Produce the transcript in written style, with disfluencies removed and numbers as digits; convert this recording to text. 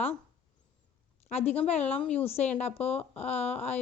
അധികം വെള്ളം യൂസ് ചെയ്യണ്ട. അപ്പോൾ.